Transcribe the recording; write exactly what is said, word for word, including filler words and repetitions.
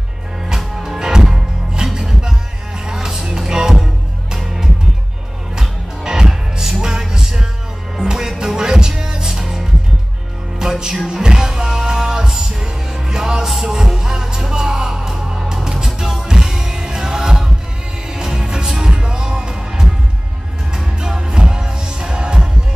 You can buy a house of gold, surround yourself with the riches, but you never save your soul. Hands, come on. So don't lean on me for too long. Don't push.